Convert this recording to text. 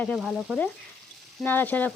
ভালো করে নাড়াচাড়া।